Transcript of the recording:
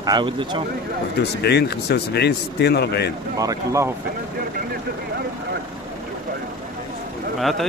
عاود لي تشوف. 71 75 60 40. بارك الله فيك.